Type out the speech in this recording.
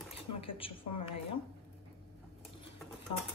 كيف ما كتشوفوا معايا.